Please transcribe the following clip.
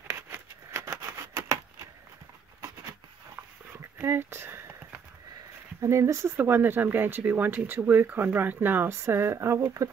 Like that. And then this is the one that I'm going to be wanting to work on right now, so I will put